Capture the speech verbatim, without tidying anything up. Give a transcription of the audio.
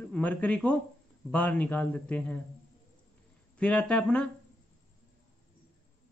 Mercury को बाहर निकाल देते हैं। फिर आता है अपना।